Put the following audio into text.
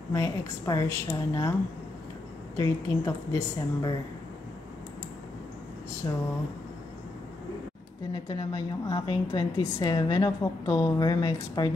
May expire siya ng 13th of December. So, then ito naman yung aking 27 of October. May expired.